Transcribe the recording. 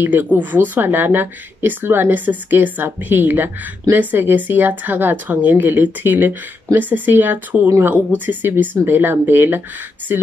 Kuvuswa lana isilwane sesike saphila, mese-ke siyathakathwa ngendlela ethile, mese siyathunywa ukuthi sibe isimbelambela.